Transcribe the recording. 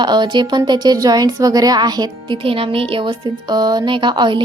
जे पण त्याचे जॉईंट्स वगैरे आहेत तिथे ना मी व्यवस्थित नाही का ऑइल.